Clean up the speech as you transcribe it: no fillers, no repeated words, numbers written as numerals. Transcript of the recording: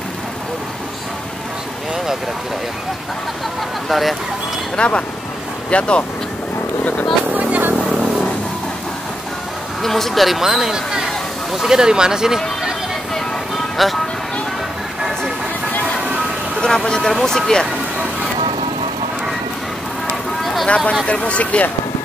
Waduh, musiknya nggak kira-kira ya. Bentar ya. Kenapa? Jatuh. Ini musik dari mana ini? Musiknya dari mana sih ini? Hah? Itu kenapa nyetel musik dia? Kenapa nyetel musik dia?